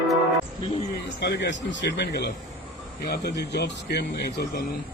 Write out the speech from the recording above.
काल एक एसपीन स्टेटमेंट केला की आतां जी जॉब स्कॅम हें चलता न्हू.